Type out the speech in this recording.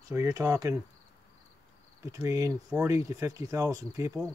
So you're talking between 40 to 50,000 people.